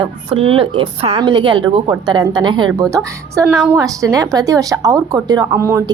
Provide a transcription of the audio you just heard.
Full ಫ್ಯಾಮಿಲಿಗೆ ಎಲ್ರಿಗೂ ಕೊಡ್ತಾರೆ ಅಂತಲೇ ಹೇಳ್ಬೋದು. ಸೊ ನಾವು ಅಷ್ಟೇ, ಪ್ರತಿ ವರ್ಷ ಅವ್ರು ಕೊಟ್ಟಿರೋ ಅಮೌಂಟಿಗೆ.